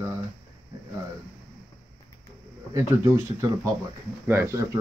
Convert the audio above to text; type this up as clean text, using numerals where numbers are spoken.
introduced it to the public. Nice. After